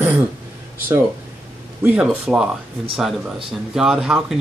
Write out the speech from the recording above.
So, we have a flaw inside of us, and God, how can